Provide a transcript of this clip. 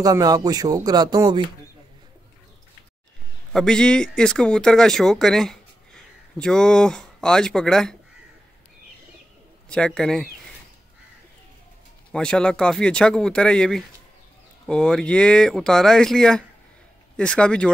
का मैं आपको शौक कराता हूँ अभी। अभी जी इस कबूतर का शौक करें जो आज पकड़ा है, चेक करें, माशाल्लाह काफ़ी अच्छा कबूतर है ये भी। और ये उतारा इसलिए है, इसका भी जोड़ा।